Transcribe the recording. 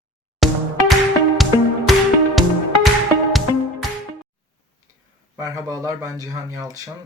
Merhabalar, ben Cihan Yalçın.